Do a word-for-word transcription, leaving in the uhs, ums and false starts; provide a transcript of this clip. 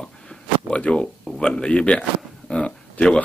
我就吻了一遍，嗯，结果。